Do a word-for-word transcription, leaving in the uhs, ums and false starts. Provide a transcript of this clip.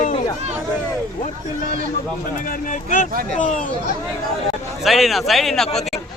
వర్ధిల్లాలి మక్బూలన్న గారి నాయకత్వం. సైడ్ అయినా సైడ్ అయినా కొద్ది.